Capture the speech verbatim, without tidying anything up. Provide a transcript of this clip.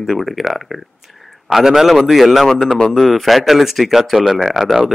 விடுகிறார்கள். அதனால வந்து எல்லாம் வந்து நம்ம வந்து ஃபேட்டலிஸ்டிக்கா சொல்லலை, அதாவது.